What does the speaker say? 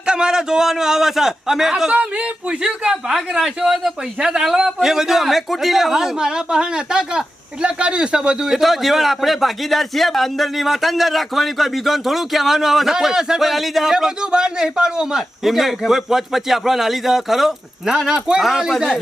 તમારે જોવાનું આવે છે. અમે તો આ તો મેં પૂછ્યું કે ભાગ રાખ્યો હોય તો પૈસા દાલવા પડે. એ બધું અમે કૂટી એટલે હાલ લેવું. મારા પાસે હતા કા એટલે કર્યું છે બધું. એ તો જીવન આપણે ભાગીદાર છીએ, અંદરની વાત અંદર રાખવાની, કોઈ બીજોને થોડું કહેવાનું આવે છે. કોઈ ના, ના, સરપંચ, કોઈ આલી દે આપણો એ બધું બહાર નહીં પાડવું અમારે. એમને કોઈ પોચ પછી આપણો આલી દે ખરો? ના ના, કોઈ ના લીધા. હા, પછી.